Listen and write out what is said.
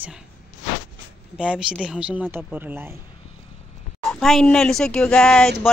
भ्याएपछि देखाउँछु म तपाईँहरूलाई। फाइनली सक्यो गाइज।